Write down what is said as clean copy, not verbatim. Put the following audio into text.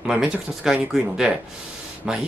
まあ、めちゃくちゃ使いにくいので、まあいい。